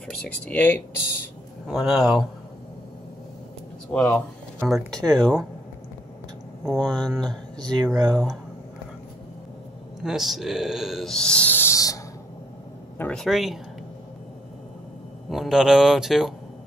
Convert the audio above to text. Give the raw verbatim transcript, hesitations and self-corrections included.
For sixty-eight, one oh as well. Number two, one zero. This is number three, one point oh oh two.